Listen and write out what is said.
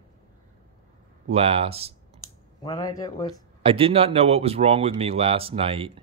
Last. When I did with. I did not know what was wrong with me last night.